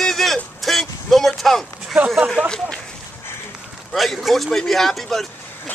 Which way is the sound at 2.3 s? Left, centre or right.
Centre.